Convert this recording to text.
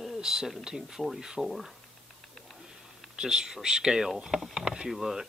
1744. Just for scale, if you look.